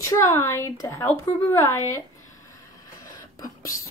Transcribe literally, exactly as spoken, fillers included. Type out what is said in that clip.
Tried to help Ruby Riott, but